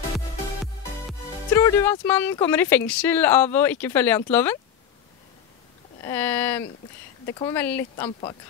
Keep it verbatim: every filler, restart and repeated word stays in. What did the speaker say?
Tror du at man kommer i fengsel av å ikke følge janteloven? Eh, det kommer vel litt an på.